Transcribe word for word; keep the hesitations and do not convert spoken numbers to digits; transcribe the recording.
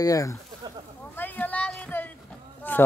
Nha.